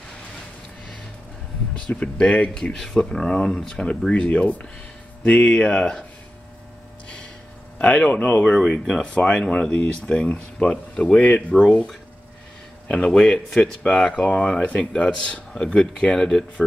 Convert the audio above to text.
Stupid bag keeps flipping around. It's kind of breezy out. I don't know where we're going to find one of these things, but the way it broke and the way it fits back on, I think that's a good candidate for